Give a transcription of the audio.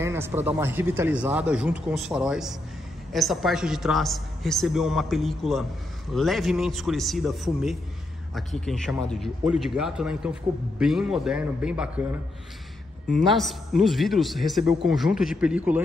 Para dar uma revitalizada junto com os faróis. Essa parte de trás recebeu uma película levemente escurecida, fumê, aqui que a gente chama de olho de gato, né? Então ficou bem moderno, bem bacana. Nos vidros recebeu o conjunto de película.